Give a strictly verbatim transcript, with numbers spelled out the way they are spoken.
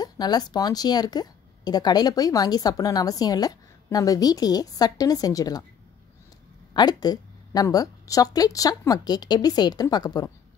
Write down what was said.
நல்லா ஸ்பான்ச்சியாக இருக்குது. இதை கடையில் போய் வாங்கி சாப்பிடணும்னு அவசியம் இல்லை, நம்ம வீட்லேயே சட்டுன்னு செஞ்சிடலாம். அடுத்து நம்ம சாக்லேட் சங்க் மக் கேக் எப்படி செய்யறதுன்னு பார்க்க போகிறோம்.